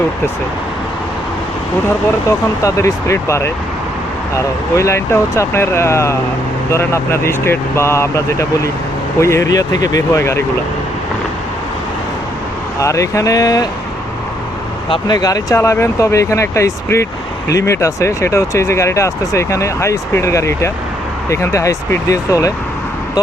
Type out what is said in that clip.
উঠতেছে। ওঠার পরে তখন তাদের স্পিড বাড়ে। আর ওই লাইনটা হচ্ছে আপনার ধরেন আপনার স্টেট বা আমরা যেটা বলি ওই এরিয়া থেকে বের হয় গাড়িগুলো। আর এখানে আপনি গাড়ি চালাবেন, তবে এখানে একটা স্পিড লিমিট আছে। সেটা হচ্ছে এই যে গাড়িটা আসতেছে এখানে হাই স্পিডের গাড়ি, এটা এখান থেকে হাই স্পিড দিয়ে চলে।